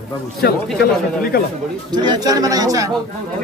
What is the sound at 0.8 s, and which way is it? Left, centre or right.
Speech, left.